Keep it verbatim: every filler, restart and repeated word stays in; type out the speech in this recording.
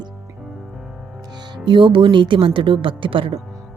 యోబు నీతిమంతుడు, భక్తిపరుడు.